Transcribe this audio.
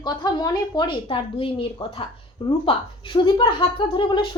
কথা মনে পড়ে তার দুই মেয়ের কথা। রূপা সুদীপার হাতটা ধরে বলে,